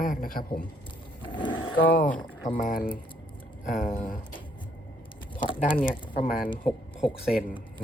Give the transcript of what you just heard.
ากนะครับผม ก็ประมาณ ด้านเนี้ยประมาณ6เซน